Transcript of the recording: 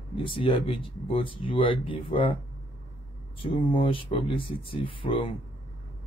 This Iya Ibeji, but you are give her too much publicity from.